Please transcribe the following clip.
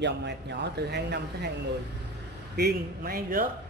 Dòng mẹt nhỏ từ 25 tới 20, riêng máy góp.